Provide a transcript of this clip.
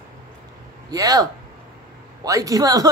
Yeah. Why you keep on